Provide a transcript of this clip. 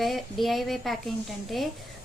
DIY pack ఏంటంటే,